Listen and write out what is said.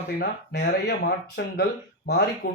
பார்த்தீங்கன்னா நிறைய மாற்றங்கள் மாறிக்கொண்டு.